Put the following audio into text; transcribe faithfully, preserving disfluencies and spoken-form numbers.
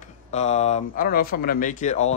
Um, I don't know if I'm gonna make it all.